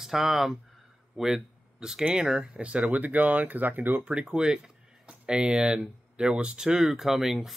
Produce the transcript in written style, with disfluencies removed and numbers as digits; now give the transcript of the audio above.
Time with the scanner instead of with the gun, because I can do it pretty quick. And there was two coming.